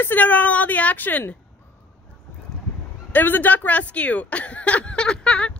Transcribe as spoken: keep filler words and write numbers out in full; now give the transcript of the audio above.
Missing out on all the action. It was a duck rescue.